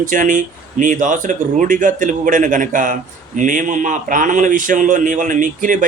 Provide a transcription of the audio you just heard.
నీ దాసులకు రూఢిగా తెలుపబడిన గనుక మేము మా ప్రాణముల విషయంలో నీ వలన మిక్కిలి.